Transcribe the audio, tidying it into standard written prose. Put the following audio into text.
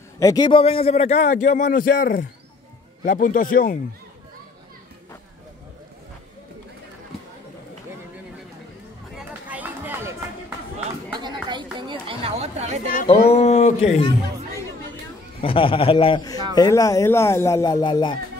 Equipo, vénganse por acá, aquí vamos a anunciar la puntuación. Ok.